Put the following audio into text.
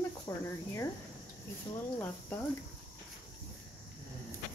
In the corner here, he's a little love bug.